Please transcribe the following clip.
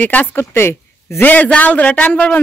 কাজ করতে যে জাল ধরে টান পারবেন।